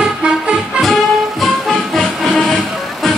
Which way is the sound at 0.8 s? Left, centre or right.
Centre.